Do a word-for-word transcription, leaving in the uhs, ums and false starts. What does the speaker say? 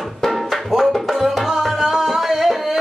ओ कुरमाणा।